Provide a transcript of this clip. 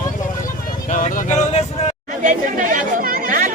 ఇక్కడ వదిలేస్తున్నారు.